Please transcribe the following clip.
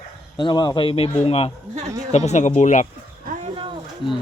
Ano okay, may bunga. Tapos nagabulak.